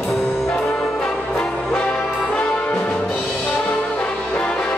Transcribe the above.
(no speech)